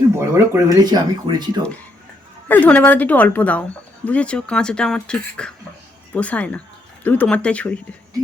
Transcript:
বড় বড় করে ফেলেছি, আমি করেছি তো। আরে ধনে পাতাটা একটু অল্প দাও, বুঝেছো? কাঁচাটা আমার ঠিক পোষায় না, তুমি তোমারটাই ছড়িয়ে দেবে।